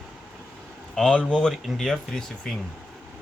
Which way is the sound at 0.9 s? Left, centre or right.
Centre.